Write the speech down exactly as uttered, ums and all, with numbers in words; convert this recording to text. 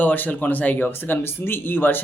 వర్షాలు కొనసాగే అవకాశం కనిపిస్తుంది. ఈ వర్ష.